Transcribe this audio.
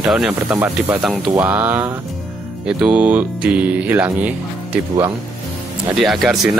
Daun yang bertempat di batang tua itu dihilangi, dibuang. Jadi agar